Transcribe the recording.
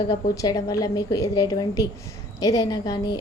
పూజ చేయడం వల్ల మీకు ఎదురయ్యేటువంటి ఏదైనా కానీ.